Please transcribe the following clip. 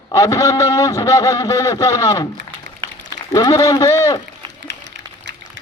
అభినందనలు, శుభాకాంక్షలు తెలియజేస్తా ఉన్నాను. ఎందుకంటే